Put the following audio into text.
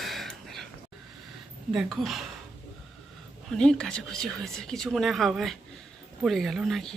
দেখো অনেক কাচাকুচি হয়েছে, কিছু মনে হয় হাওয়ায় পড়ে গেল নাকি।